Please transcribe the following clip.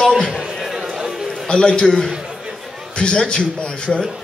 I'd like to present you, my friend.